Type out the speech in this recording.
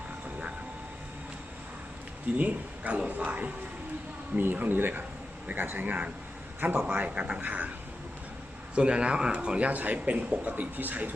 ขออนุญาตครับ ทีนี้การโหลดสาย มีเท่านี้เลยครับในการใช้งานขั้นต่อไปการตั้งค่า ส่วนใหญ่แล้วขออนุญาตใช้เป็นปกติที่ใช้